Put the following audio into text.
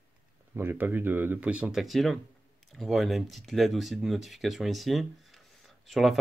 Moi, j'ai pas vu de position tactile. On voit, il a une petite LED aussi de notification ici. Sur la